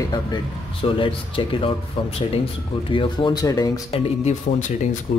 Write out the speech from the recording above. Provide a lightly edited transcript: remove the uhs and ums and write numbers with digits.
Update. So let's check it out from settings. Go to your phone settings, and in the phone settings go